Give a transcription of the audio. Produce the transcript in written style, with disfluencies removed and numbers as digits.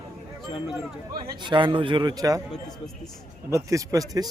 9604. 9604. 3235. 3235.